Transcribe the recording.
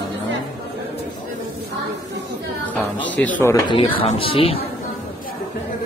Хамси, 43 хамси.